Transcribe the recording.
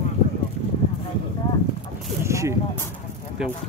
Киши деп.